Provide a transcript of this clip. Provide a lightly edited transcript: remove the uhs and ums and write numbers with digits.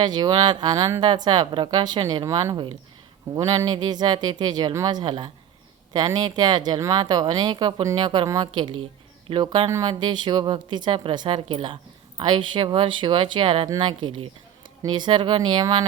जीवनात आनंदाचा प्रकाश निर्माण होईल. गुणनिधीचा तेथे जन्म झाला. त्याने त्या जन्मात अनेक पुण्यकर्म केली. लोकांमध्ये शिवभक्तीचा प्रसार केला. आयुष्यभर शिवाची आराधना केली. निसर्ग नियमानुसार.